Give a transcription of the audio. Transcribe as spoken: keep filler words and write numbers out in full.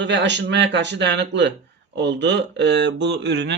Ve aşınmaya karşı dayanıklı olduğu e, bu ürünün.